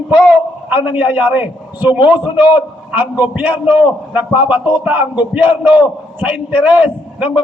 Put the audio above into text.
Po ang nangyayari. Sumusunod ang gobyerno, nagpabatuta ang gobyerno sa interes ng mga